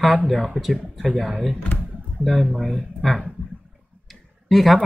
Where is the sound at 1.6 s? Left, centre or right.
Left.